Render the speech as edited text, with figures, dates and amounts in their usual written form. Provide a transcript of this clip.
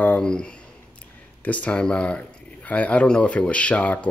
This time, I don't know if it was shock.